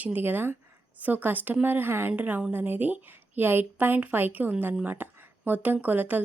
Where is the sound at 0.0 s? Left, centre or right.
Right.